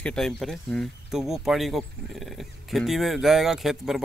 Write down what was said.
के टाइम पर है, तो वो पानी को खेती में जाएगा, खेत बर्बाद।